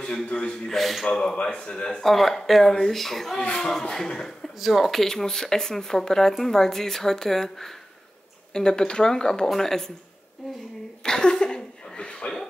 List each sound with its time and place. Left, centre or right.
0.0 s speech: left
0.7 s speech: centre
1.0 s speech: centre
2.0 s speech: centre
3.4 s speech: centre
4.6 s speech: centre
11.0 s sneeze: centre